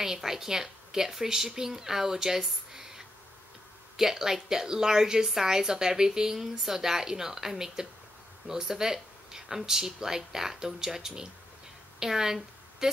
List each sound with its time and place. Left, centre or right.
0.0 s a woman's voice: centre
3.9 s a woman's voice: centre